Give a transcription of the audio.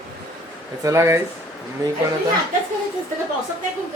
तर चला गाईस, मी पण आता आताच करायचं असतं का? पावसात काय कोण?